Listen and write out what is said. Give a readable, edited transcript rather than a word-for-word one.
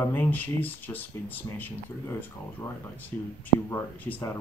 I mean, she's just been smashing through those goals, right? Like she started